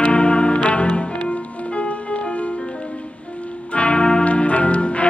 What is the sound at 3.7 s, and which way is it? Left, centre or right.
Music, left.